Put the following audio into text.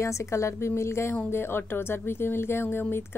यहाँ से कलर भी मिल गए होंगे और ट्राउज़र भी मिल गए होंगे उम्मीद।